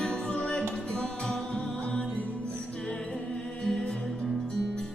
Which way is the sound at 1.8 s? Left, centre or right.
Left.